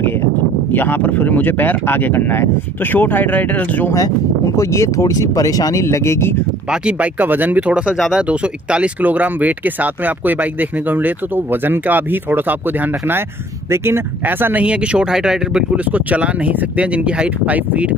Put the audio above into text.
है, तो यहाँ पर फिर मुझे पैर आगे करना है। तो शॉर्ट हाइट राइडर्स जो हैं उनको ये थोड़ी सी परेशानी लगेगी। बाकी बाइक का वज़न भी थोड़ा सा ज़्यादा है, 241 किलोग्राम वेट के साथ में आपको ये बाइक देखने को मिले, तो वज़न का भी थोड़ा सा आपको ध्यान रखना है। लेकिन ऐसा नहीं है कि short height rider बिल्कुल इसको चला नहीं सकते हैं, जिनकी हाइट 5 फीट।